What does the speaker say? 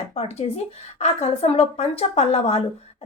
ఏర్పాటు చేసి ఆ కలశంలో పంచపల్లవాలు.